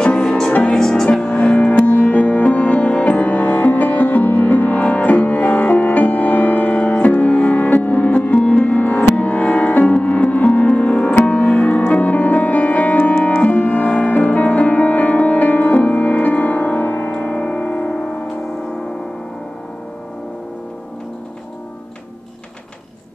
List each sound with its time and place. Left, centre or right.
0.0 s music: left
1.2 s music: left
17.1 s music: left